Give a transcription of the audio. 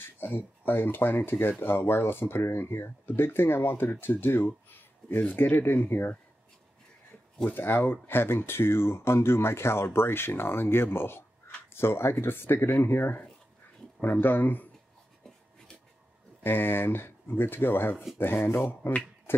I am planning to get wireless and put it in here. The big thing I wanted to do is get it in here without having to undo my calibration on the gimbal. So I could just stick it in here when I'm done, and I'm good to go. I have the handle. Let me